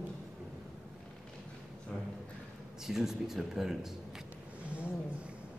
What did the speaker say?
Sorry? She doesn't speak to her parents. Oh.